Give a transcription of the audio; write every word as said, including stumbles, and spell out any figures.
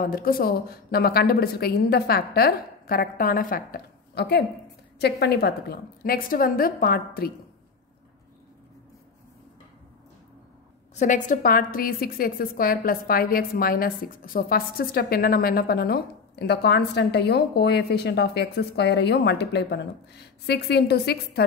வந்திருக்கு. ஸோ நம்ம கண்டுபிடிச்சிருக்க இந்த ஃபேக்டர் கரெக்டான factor. Okay, check பண்ணி பார்த்துக்கலாம். நெக்ஸ்ட் வந்து part three. So next part three, six x square plus five x minus six. So first step என்ன, நம்ம என்ன பண்ணணும், இந்த கான்ஸ்டன்ட்டையும் coefficient of X ஸ்கொயரையும் multiply பண்ணணும். Six into six.